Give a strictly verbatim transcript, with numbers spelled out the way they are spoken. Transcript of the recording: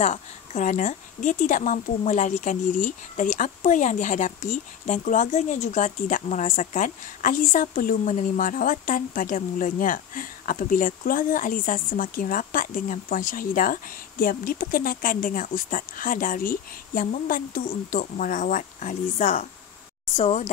Kerana dia tidak mampu melarikan diri dari apa yang dihadapi dan keluarganya juga tidak merasakan Aliza perlu menerima rawatan pada mulanya. Apabila keluarga Aliza semakin rapat dengan Puan Syahida, dia diperkenalkan dengan Ustaz Hadari yang membantu untuk merawat Aliza. So,